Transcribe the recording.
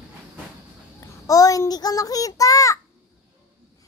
Oh, hindi ko nakita.